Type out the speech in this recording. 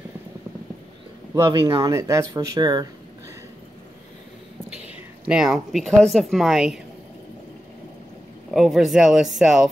Loving on it, that's for sure. Now, because of my overzealous self,